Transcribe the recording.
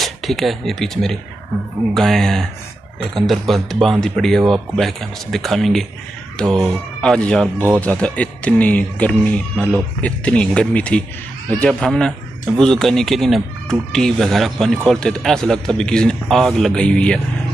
ठीक है, ये पीछे मेरी गायें हैं, एक अंदर बांधी पड़ी है, वो आपको बैक कैमरे से दिखाएंगे। तो आज यार बहुत ज़्यादा इतनी गर्मी, मतलब इतनी गर्मी थी, जब हम ना वज़ू करने के लिए ना टूटी वगैरह पानी खोलते तो ऐसा लगता भी किसी ने आग लगाई हुई है।